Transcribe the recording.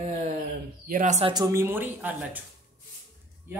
የራሳቸው memory አላቸው።